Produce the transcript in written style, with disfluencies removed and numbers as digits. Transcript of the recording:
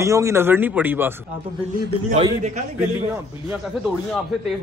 बिल्लियों की नजर नहीं पड़ी बस। हाँ, तो बिल्ली बिल्ली भाई, देखा नहीं? बिल्लियां बिल्लियां कैसे दौड़ी हैं आपसे तेज।